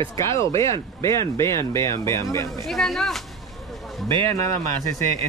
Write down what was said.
Pescado, vean, vean, vean, vean, vean, vean, vean. Hija, no. Vean nada más ese.